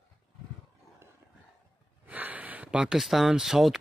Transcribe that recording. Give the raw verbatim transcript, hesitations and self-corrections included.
Pakistan south.